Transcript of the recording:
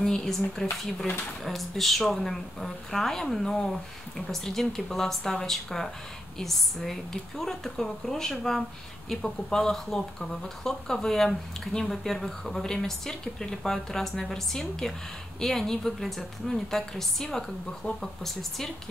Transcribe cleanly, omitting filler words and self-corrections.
Они из микрофибры с бесшовным краем, но посерединке была вставочка из гипюра, такого кружева, и покупала хлопковые. Вот хлопковые, к ним, во-первых, во время стирки прилипают разные ворсинки, и они выглядят, ну, не так красиво, как бы хлопок после стирки.